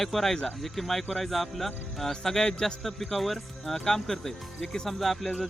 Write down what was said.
Mycorrhiza, जे की mycorrhiza आपला सगळ्यात जास्त पिकावर काम करतंय. जे की समजा आपल्या जर